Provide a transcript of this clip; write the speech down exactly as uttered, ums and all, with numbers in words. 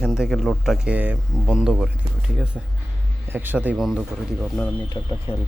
এখান থেকে লোডটাকে বন্ধ করে দিব, ঠিক আছে? একসাথেই বন্ধ করে দিব। আপনারা মিটারটা খেয়াল।